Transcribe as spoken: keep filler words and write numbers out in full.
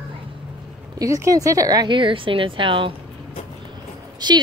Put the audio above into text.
You just can't sit it right here, seeing as how she